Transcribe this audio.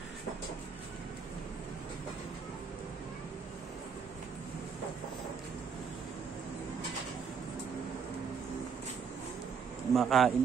Makain.